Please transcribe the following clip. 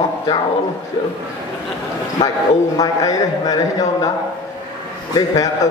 ចោល បាច់អ៊ូបាច់អីទេ មែនទេញោមណា? នេះប្រាប់ទៅ។